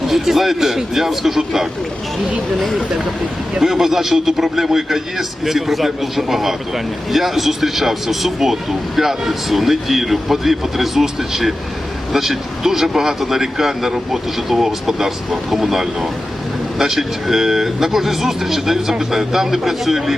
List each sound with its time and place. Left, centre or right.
0.1 s speech: centre
3.6 s speech: centre